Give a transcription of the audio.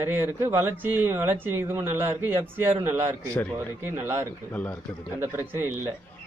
நிறைய இருக்கு. வளர்ச்சி விகிதமும் நல்லா இருக்கு. எஃப்சிஆரும் நல்லா இருக்கு. இப்போதைக்கு நல்லா இருக்கு. நல்லா இருக்குதுங்க. அந்த பிரச்சனை இல்லை.